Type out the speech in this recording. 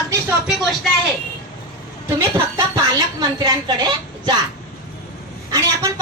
अगदी सोपी गोष्ट आहे. तुम्ही फक्त पालकमंत्र्यांकडे जा आणि आपण.